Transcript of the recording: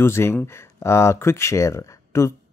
Using QuickShare to.